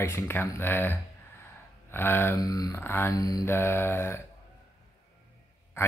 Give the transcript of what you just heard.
Camp there, and